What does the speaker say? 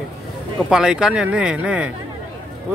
Kepala ikannya nih, nih.